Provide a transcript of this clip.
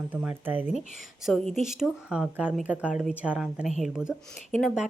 ಅಂತೂ ಮಾಡ್ತಾ ಇದ್ದೀನಿ. ಸೊ ಇದಿಷ್ಟು ಕಾರ್ಮಿಕ ಕಾರ್ಡ್ ವಿಚಾರ ಅಂತಲೇ ಹೇಳ್ಬೋದು. ಇನ್ನು ಬ್ಯಾಕ್.